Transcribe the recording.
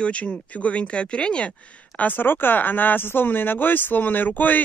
Очень фиговенькое оперение, а сорока, она со сломанной ногой, с сломанной рукой.